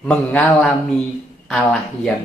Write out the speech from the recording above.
Mengalami Allah yang